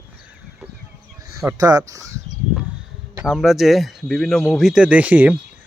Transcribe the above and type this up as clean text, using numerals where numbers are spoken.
অর্থাৎ আমরা যে বিভিন্ন মুভিতে দেখি।